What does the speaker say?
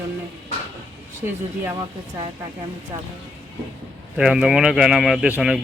জন্যে সে যদি আমাকে চায় তাকে আমি চাবো। তো এখন তো মনে করেন আমার দেশ অনেক।